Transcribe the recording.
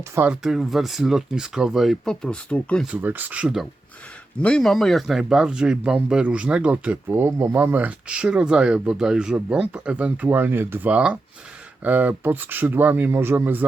Otwartych w wersji lotniskowej po prostu końcówek skrzydeł. No i mamy jak najbardziej bomby różnego typu, bo mamy trzy rodzaje bodajże bomb, ewentualnie dwa. Pod skrzydłami możemy